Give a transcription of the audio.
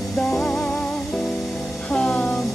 Back.